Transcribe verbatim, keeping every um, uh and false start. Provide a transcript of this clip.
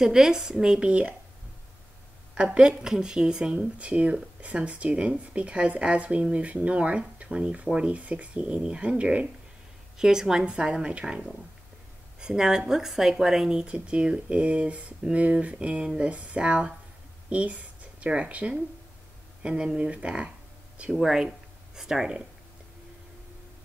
So this may be a bit confusing to some students because as we move north, twenty, forty, sixty, eighty, a hundred, here's one side of my triangle. So now it looks like what I need to do is move in the southeast direction and then move back to where I started.